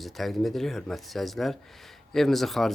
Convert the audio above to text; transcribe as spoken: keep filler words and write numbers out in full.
Təqdim edirik, hörmətli izləyicilər. Evimizin xarici.